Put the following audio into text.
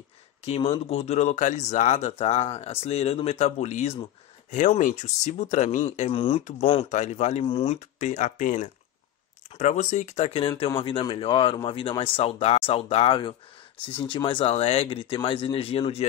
Queimando gordura localizada, tá? Acelerando o metabolismo. Realmente, o Sibutramine é muito bom, tá? Ele vale muito a pena. Para você que está querendo ter uma vida melhor, uma vida mais saudável, se sentir mais alegre, ter mais energia no dia.